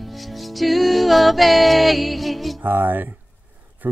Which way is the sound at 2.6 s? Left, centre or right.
Right.